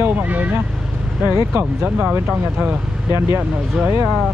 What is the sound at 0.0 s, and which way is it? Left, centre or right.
Vehicle, right.